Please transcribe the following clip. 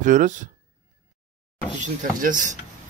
Yapıyoruz. Fişini takacağız.